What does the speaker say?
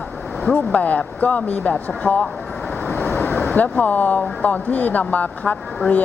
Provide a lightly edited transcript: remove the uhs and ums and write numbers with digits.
รูปแบบก็มีแบบเฉพาะ และพอตอนที่นำมาคัดเรียง